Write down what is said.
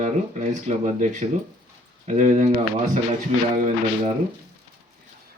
గారు, Lions club అధ్యక్షులు, అదేవిధంగా వాస లక్ష్మీ రాఘవేందర్ గారు.